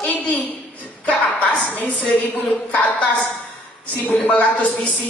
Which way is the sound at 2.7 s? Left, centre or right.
Left.